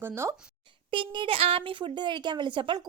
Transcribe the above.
പിന്നീട് ആമി ഫുഡ് കഴിക്കാൻ വിളിച്ചപ്പോൾ.